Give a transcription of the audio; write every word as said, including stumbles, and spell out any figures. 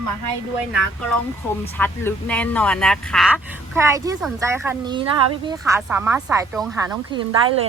มาให้ด้วยนะ กล้องคมชัดลึกแน่นอนนะคะ ใครที่สนใจคันนี้นะคะ พี่ๆขาสามารถสายตรงหาน้องครีมได้เลย